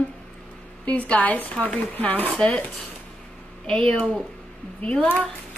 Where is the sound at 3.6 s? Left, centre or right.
Centre.